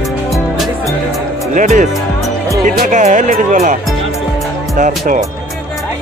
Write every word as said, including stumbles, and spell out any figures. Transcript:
Ladies कितना का है? लेडीज वाला चार सौ।